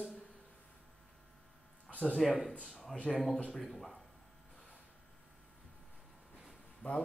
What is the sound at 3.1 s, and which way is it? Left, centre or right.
Speech, left.